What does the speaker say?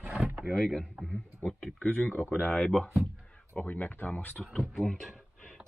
Ja igen, ott ütközünk akadályba, ahogy megtámasztottuk pont.